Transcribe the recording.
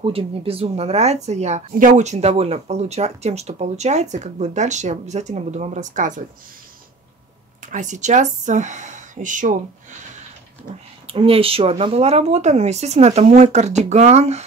Худи мне безумно нравится. Я очень довольна тем, что получается. И как бы дальше я обязательно буду вам рассказывать. А сейчас еще у меня еще одна была работа. Ну, естественно, это мой кардиган.